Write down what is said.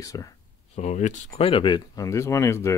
So it's quite a bit. And this one is the